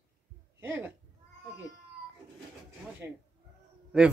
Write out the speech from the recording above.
Chega. Aqui. Não chega.